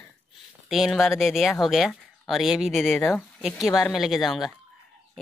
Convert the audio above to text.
3 बार दे दिया, हो गया। और ये भी दे देता हूँ, एक ही बार में लेके जाऊँगा।